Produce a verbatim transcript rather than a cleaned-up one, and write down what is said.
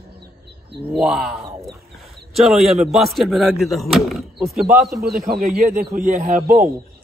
Wow, चलो ये मैं बास्केट में रख देता हूँ। उसके बाद तुमको दिखाऊंगा। ये देखो, ये है बो।